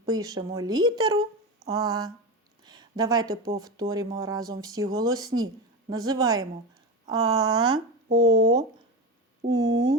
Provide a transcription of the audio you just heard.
Пишемо літеру А. Давайте повторимо разом всі голосні. Називаємо А, О, У.